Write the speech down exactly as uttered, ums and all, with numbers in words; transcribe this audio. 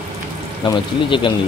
நம்ம chilli chicken.